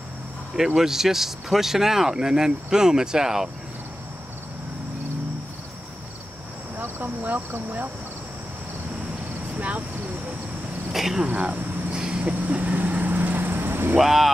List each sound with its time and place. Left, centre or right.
0.7 s speech: centre
6.8 s speech: right
9.6 s cricket: right
10.9 s speech: centre
11.2 s vehicle: right
12.4 s vehicle: right
13.9 s speech: centre